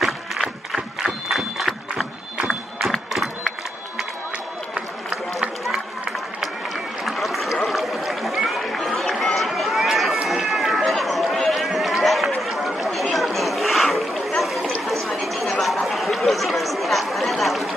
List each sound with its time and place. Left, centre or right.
0.0 s applause: centre
3.1 s crowd: centre
4.7 s run: centre
7.1 s a sound: centre
10.2 s run: centre
12.4 s chatter: centre